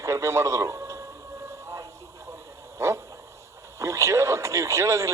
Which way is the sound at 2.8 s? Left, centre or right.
Right.